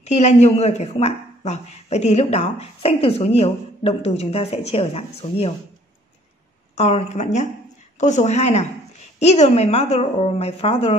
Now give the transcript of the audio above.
Thì là nhiều người phải không ạ? Vâng, vậy thì lúc đó danh từ số nhiều, động từ chúng ta sẽ chia ở dạng số nhiều. Are các bạn nhé. Câu số 2 nào. Either my mother or my father.